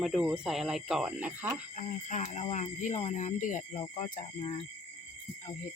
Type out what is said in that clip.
มาดูใส่อะไรก่อนนะคะ ค่ะ ระหว่างที่รอน้ำเดือดเราก็จะมา เอาเห็ด